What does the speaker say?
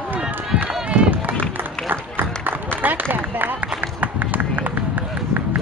Crack that bat.